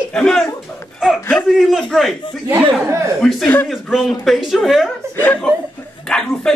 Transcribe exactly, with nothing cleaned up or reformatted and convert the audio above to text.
Am I? Oh, doesn't he look great? Yeah. We see he has grown facial hair. I grew facial.